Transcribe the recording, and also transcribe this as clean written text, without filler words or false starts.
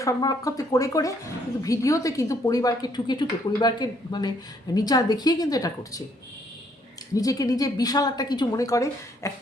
সম্মান রক্ষাতে করে করে কিন্তু ভিডিওতে কিন্তু পরিবারকে ঠুকে ঠুকে, পরিবারকে মানে নিচা দেখিয়ে কিন্তু এটা করছে। নিজেকে নিজে বিশাল একটা কিছু মনে করে।